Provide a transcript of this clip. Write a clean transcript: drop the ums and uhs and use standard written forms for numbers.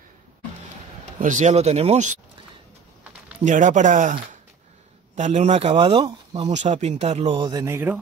Pues ya lo tenemos. Y ahora, para darle un acabado, vamos a pintarlo de negro.